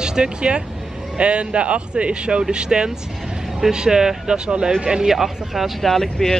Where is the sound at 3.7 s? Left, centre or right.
Right.